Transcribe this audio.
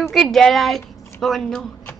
Jedi spawn.